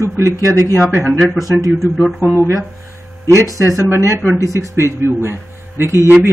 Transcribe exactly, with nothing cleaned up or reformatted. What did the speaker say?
Click किया, देखिए यहाँ पे hundred percent YouTube dot com हो गया। एट सेशन बने हैं, twenty six page भी हुए हैं। देखिए ये भी।